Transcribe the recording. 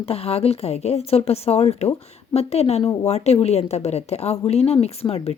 ಹಾಗಲಕಾಯಿಗೆ ಸ್ವಲ್ಪ ಸಾಲ್ಟು ಮತ್ತು ನಾನು ವಾಟೆ ಹುಳಿ ಅಂತ ಬರುತ್ತೆ, ಆ ಹುಳಿನ ಮಿಕ್ಸ್ ಮಾಡಿಬಿಟ್ಟು.